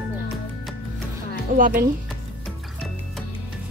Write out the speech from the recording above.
11.